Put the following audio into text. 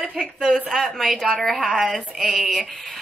I picked those up. My daughter has a